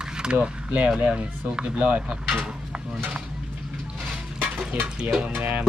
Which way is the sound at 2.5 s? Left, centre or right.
Right.